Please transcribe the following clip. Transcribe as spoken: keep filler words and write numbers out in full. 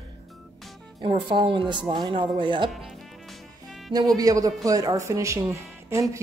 And we're following this line all the way up. And then we'll be able to put our finishing end piece.